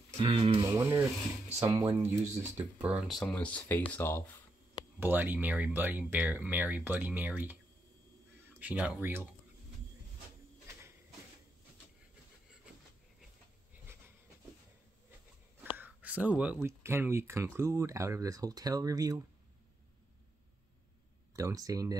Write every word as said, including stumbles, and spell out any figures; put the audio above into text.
Hmm, I wonder if someone uses to burn someone's face off. Bloody Mary, Bloody Bear, Mary, Bloody Mary. She not real. So what we can we conclude out of this hotel review? Don't stay in the